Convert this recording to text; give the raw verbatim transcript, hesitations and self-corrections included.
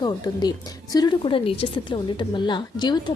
ఉంటుంది. సూర్యుడు కూడా నీచ స్థితిలో ఉండటం వల్ల జీవిత.